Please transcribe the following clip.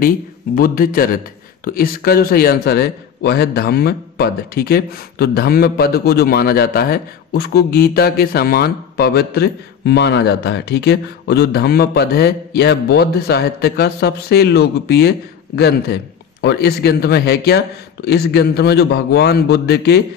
D Buddha चरित। तो इसका जो सही आंसर है वह है धम्मपद। ठीक है, तो धम्मपद को जो माना जाता है उसको गीता के समान पवित्र माना जाता है। ठीक है, और जो धम्मपद है यह बौद्ध साहित्य का सबसे लोकप्रिय ग्रंथ है। और इस ग्रंथ में है क्या? तो इस ग्रंथ में जो भगवान बुद्ध के